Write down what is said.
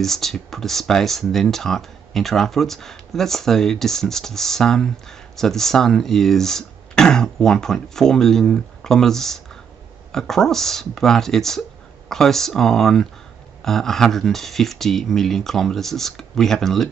Is to put a space and then type enter afterwards. But that's the distance to the sun. So the sun is 1.4 million kilometers across, but it's close on 150 million kilometers. We have an